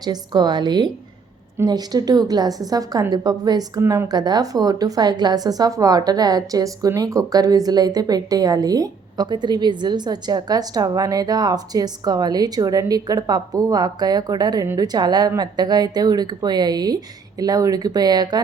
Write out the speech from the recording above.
చేసుకోవాలి. Next 2 glasses of కందిపప్పు వేసుకున్నాం కదా, 4 to 5 glasses of water add చేసుకుని కుక్కర్ విజిల్ అయితే పెట్టేయాలి. ఒక 3 విజిల్స్ వచ్చాక స్టవ్ అనేది ఆఫ్ చేసుకోవాలి. చూడండి, ఇక్కడ పప్పు వాక్కాయ కూడా రెండు చాలా మెత్తగా అయితే ఉడికిపోయాయి. ఇలా ఉడికిపోయాక.